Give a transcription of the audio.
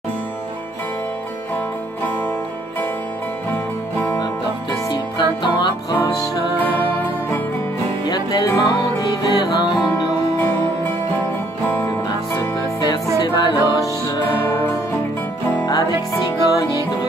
M'importe si le printemps approche, il y a tellement d'hiver en nous que mars peut faire ses baloches avec cigogne et.